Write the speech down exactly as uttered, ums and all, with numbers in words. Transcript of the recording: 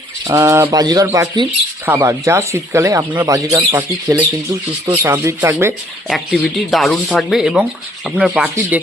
বাজিগার পাখির খাবার, যা শীতকালে আপনার বাজিগার পাখি খেলে কিন্তু সুস্থ স্বাভাবিক থাকবে, অ্যাক্টিভিটি দারুণ থাকবে এবং আপনার পাখি।